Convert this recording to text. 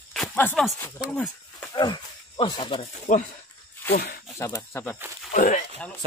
Mas, mas, tolong Mas. Wah, sabar. Wah, wah, sabar, sabar.